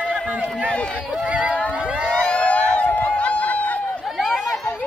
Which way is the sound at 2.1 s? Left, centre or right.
Left.